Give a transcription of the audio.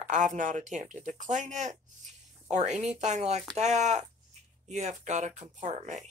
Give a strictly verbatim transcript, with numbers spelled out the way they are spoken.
I've not attempted to clean it or anything like that. You have got a compartment.